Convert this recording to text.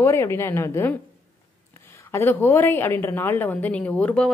ஹோரை அப்படின்னா என்னது? அதாவது ஹோரை அப்படின்ற நாளில் வந்து நீங்கள் 1 ரூபாய்.